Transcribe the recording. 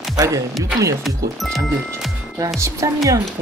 맞아요. 육군이었어요, 육군. 장교였죠. 한 13년.